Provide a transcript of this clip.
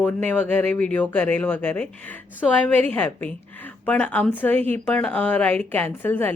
ड्रोनने वगैरे व्हिडिओ करेल वगैरे. So I am very happy. पण आमचं ही पण राईड कॅन्सल झाली.